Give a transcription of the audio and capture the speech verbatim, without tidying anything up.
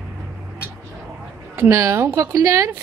Não, com a colher.